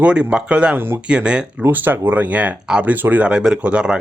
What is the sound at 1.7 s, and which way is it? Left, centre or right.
Speech, right.